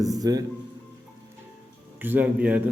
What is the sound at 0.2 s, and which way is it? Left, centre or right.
Speech, centre.